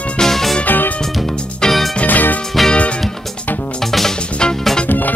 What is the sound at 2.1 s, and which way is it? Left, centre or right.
Music, left.